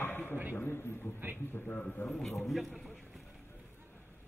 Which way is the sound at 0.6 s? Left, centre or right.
Left.